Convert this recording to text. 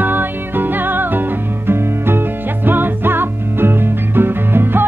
You know, just won't stop.